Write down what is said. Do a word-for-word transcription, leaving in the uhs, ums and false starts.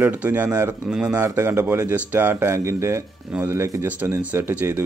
എടുത്തു. ഞാൻ നേരത്തെ നിങ്ങൾ നേരത്തെ കണ്ട പോലെ ജസ്റ്റ് ആ ടാങ്കിന്റെ നോസിലേക്ക് ജസ്റ്റ് ഒന്ന് ഇൻസേർട്ട് ചെയ്ത്.